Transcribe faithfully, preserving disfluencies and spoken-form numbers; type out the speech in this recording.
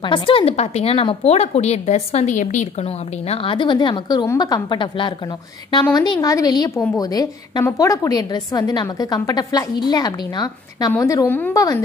First வந்து பார்த்தீங்கன்னா நம்ம போடக்கூடிய ட்ரெஸ் வந்து எப்படி இருக்கணும் அப்படின்னா அது வந்து நமக்கு ரொம்ப கம்ஃபர்டபுளாக இருக்கணும். நம்ம வந்து எங்காவது வெளியே போகும்போது நம்ம போடக்கூடிய ட்ரெஸ் வந்து நமக்கு கம்ஃபர்டபுளாக இல்லை அப்படின்னா நம்ம வந்து ரொம்ப வந்து.